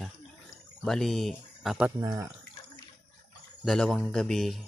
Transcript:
Bali, apat na dalawang gabi.